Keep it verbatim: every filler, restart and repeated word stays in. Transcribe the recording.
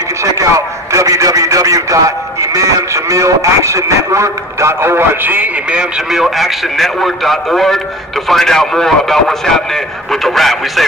You can check out w w w dot imam jamil action network dot org, imam jamil action network dot org, to find out more about what's happening with the rap. We say